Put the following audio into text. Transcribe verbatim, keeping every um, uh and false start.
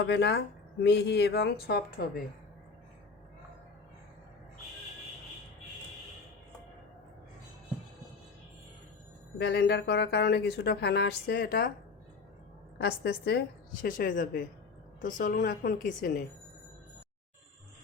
হবে না, মিহি এবং সফট হবে। ব্লেন্ডার করার কারণে কিছুটা ফেনা আসছে, এটা আস্তে আস্তে শেষ হয়ে যাবে। তো চলুন এখন কিচেনে।